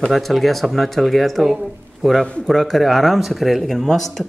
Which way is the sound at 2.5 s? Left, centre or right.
Centre.